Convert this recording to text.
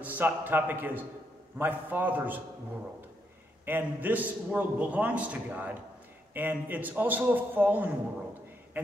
Topic is my Father's world. And this world belongs to God, and it's also a fallen world. And